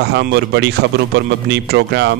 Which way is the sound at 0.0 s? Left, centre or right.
Right.